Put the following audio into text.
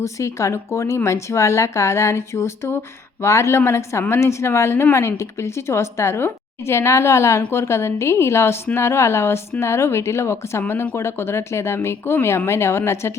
చూసి కనుక్కొని మంచి వాళ్ళ కాదా అని చూస్తూ వారిలో మనకు సంబంధించిన వాళ్ళని మన ఇంటికి పిలిచి చూస్తారు. జనాలు అలా అనుకోరు కదండి, ఇలా వస్తున్నారు అలా వస్తున్నారు, వీటిలో ఒక సంబంధం కూడా కుదరట్లేదా మీకు, మీ అమ్మాయిని ఎవరు నచ్చట్లేదు.